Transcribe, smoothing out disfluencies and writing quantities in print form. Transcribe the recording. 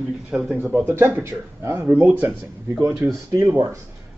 We can tell things about the temperature, remote sensing. If you go into a steelworks,